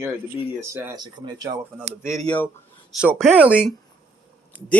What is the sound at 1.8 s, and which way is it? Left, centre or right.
Speech, centre.